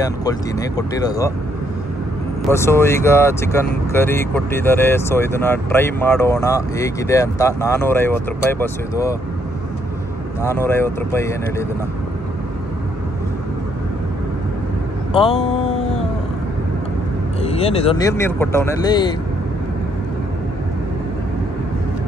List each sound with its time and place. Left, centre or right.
0.0 s speech: centre
2.5 s speech: centre
10.4 s speech: centre
17.4 s speech: left